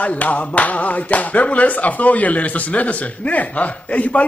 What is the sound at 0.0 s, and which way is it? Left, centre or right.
Speech, left.